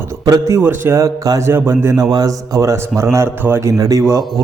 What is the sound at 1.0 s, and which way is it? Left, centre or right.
Speech, right.